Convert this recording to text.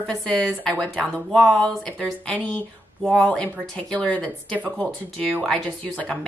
Surfaces, I wipe down the walls. If there's any wall in particular that's difficult to do, I just use like a